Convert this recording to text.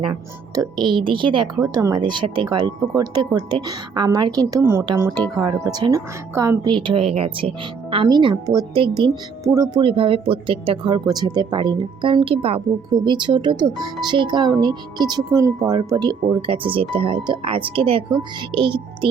না। তো এই দিকে দেখো, তোমাদের সাথে গল্প করতে করতে আমার কিন্তু মোটামুটি ঘর গোছানো কমপ্লিট হয়ে গেছে। আমি না প্রত্যেক দিন পুরোপুরিভাবে প্রত্যেকটা ঘর গোছাতে পারি না, কারণ কি বাবু খুবই ছোট, তো সেই কারণে কিছুক্ষণ পরপরই ওর কাছে যেতে হয়। তো আজকে দেখো এই